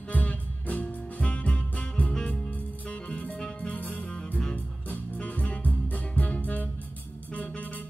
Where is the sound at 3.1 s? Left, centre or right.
Left.